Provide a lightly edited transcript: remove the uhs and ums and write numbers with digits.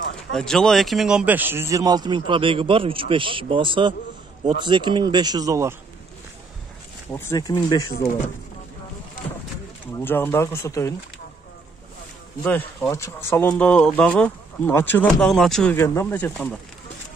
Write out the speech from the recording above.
Жылы 2015, 126 миң пробеги бар, 3.5, баасы 32 500 доллар. 32 500 доллар. Бул жагын дагы көрсөтөйүн. Мындай ачык салондо дагы, ачыгынан дагы ачык экен да, мындайча айтканда.